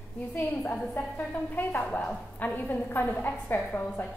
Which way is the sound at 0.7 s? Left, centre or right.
Left.